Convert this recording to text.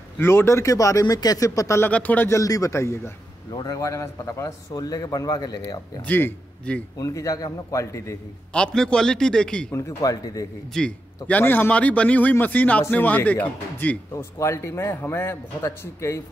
Loader के बारे में कैसे पता लगा, थोड़ा जल्दी बताइएगा। लोडर के बारे में पता पड़ा, सोले के बनवा के ले गए आपके यहाँ। जी जी। उनकी जाके हमने क्वालिटी देखी। आपने क्वालिटी देखी? उनकी क्वालिटी देखी जी। तो यानी हमारी बनी हुई मशीन आपने वहाँ देखी। जी। तो उस क्वालिटी में हमें बहुत अच्छी कई।